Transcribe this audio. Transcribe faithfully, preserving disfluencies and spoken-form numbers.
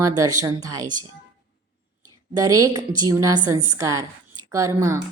દર્શન થાય છે. દરેક જીવના સંસ્કાર, કર્મ.